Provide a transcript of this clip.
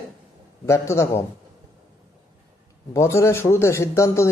ব্যর্থতা কম। বছরের শুরুতে সিদ্ধান্ত।